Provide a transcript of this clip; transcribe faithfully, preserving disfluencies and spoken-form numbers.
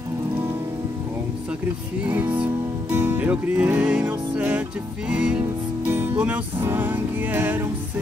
Com sacrifício eu criei meus sete filhos, o meu sangue era um.